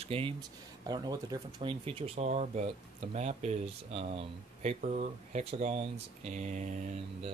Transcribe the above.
Games. I don't know what the different terrain features are, but the map is paper, hexagons, and